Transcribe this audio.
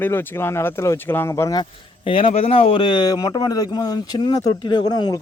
வச்சுக்கலாம், நிலத்துல வச்சுக்கலாம். அங்கே பாருங்கள், ஏன்னா பார்த்தீங்கன்னா ஒரு மொட்டை மாடியில் வைக்கும்போது வந்து சின்ன தொட்டிலே கூட உங்களுக்கு.